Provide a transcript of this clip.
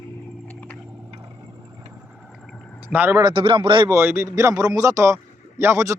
না রে বেড়া তো বিরামপুর আইব, এই বিরামপুরে মুজা তো ইয়া পর্যন্ত।